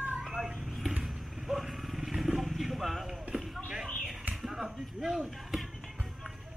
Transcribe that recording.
Không gì cơ mà.